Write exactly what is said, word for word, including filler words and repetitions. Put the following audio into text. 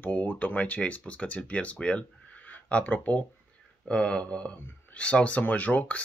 Tocmai ce ai spus că ți-l pierzi cu el. Apropo, uh, sau să mă joc.